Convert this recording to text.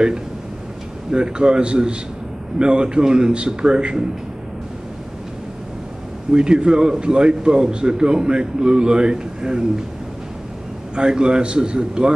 That causes melatonin suppression. We developed light bulbs that don't make blue light and eyeglasses that block.